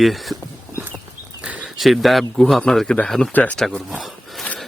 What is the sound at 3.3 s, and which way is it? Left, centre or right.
Speech, left.